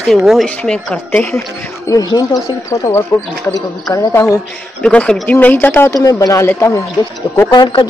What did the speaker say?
वो इसमें करते हैं। ये हिंद से भी थोड़ा सा वर्कआउट कभी कभी कर लेता हूँ, because कभी जिम नहीं जाता तो मैं बना लेता हूँ। तो कोकोनट का।